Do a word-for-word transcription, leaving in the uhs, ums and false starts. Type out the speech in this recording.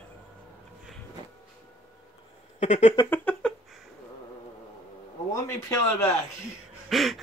I want me pillow back.